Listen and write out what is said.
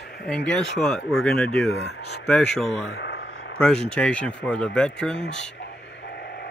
And guess what? We're going to do a special presentation for the veterans.